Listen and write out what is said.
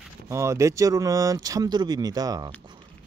넷째로는 참두릅입니다.